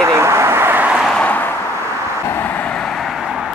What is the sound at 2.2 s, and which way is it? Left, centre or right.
Vehicle, left.